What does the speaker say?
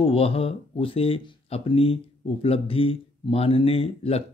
वह उसे अपनी उपलब्धि मानने लगता।